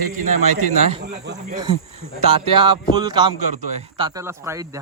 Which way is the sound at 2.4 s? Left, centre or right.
Centre.